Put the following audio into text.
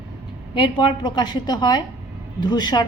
এরপর প্রকাশিত হয় ধূসর।